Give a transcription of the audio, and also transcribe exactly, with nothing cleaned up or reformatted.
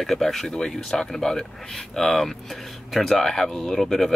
Up actually the way he was talking about it. Um, turns out I have a little bit of